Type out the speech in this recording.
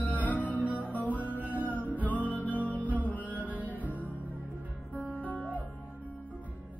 I don't know where I'm going, I don't know where I've been.